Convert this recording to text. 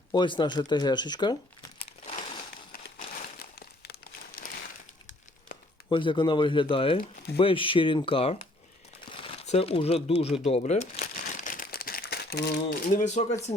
Ось наша ТГшечка. Ось як вона виглядає. Без черенка. Це вже дуже добре. Невисока ціна.